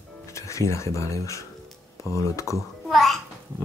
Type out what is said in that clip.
Jeszcze chwila chyba, ale już powolutku.